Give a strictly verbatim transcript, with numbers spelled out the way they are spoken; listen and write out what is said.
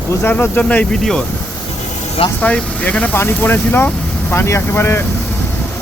বোঝানোর জন্য এই ভিডিও। রাস্তায় এখানে পানি পড়েছিল, পানি একেবারে।